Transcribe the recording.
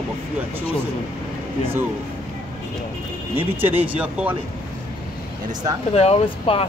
But few are chosen. Yeah. So maybe today is your calling. You understand? Because I always pass.